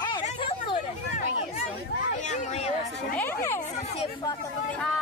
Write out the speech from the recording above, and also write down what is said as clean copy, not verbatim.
É, essa altura. Conheço. Minha mãe, eu acho. É? Se foca no.